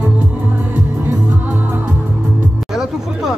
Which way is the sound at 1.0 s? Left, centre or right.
Right.